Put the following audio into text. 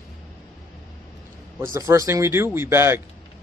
What's the first thing we do? We bag.